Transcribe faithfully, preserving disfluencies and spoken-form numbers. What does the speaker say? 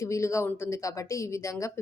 వీలుగా ఉంటుంది కాబట్టి ఈ విధంగా.